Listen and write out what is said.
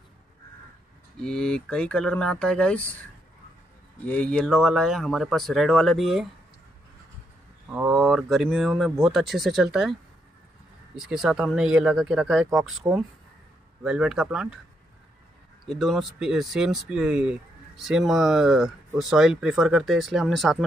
ये कई कलर में आता है गाइस। ये येलो वाला है, हमारे पास रेड वाला भी है और गर्मियों में बहुत अच्छे से चलता है। इसके साथ हमने ये लगा के रखा है कॉक्सकोम वेलवेट का प्लांट। ये दोनों same soil prefer करते हैं, इसलिए हमने साथ में।